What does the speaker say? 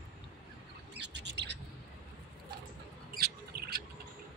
(no speech)